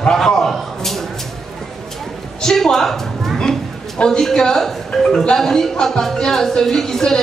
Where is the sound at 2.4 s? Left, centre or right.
Centre.